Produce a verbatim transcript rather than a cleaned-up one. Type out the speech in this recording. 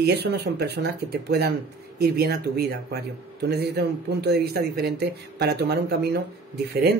Y eso no son personas que te puedan ir bien a tu vida, Acuario. Tú necesitas un punto de vista diferente para tomar un camino diferente.